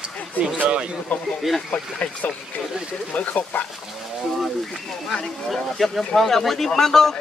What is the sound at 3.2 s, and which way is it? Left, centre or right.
Speech, left.